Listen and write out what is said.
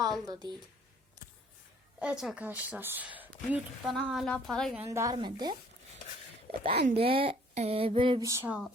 Pahalı da değil. Evet arkadaşlar. YouTube bana hala para göndermedi. Ben de böyle bir şey.